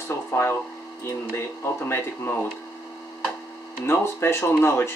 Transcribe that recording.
File in the automatic mode. No special knowledge.